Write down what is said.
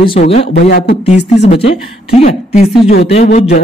हो गए, वही आपको 30-30 बचे, ठीक है। 30-30 जो होते हैं वो।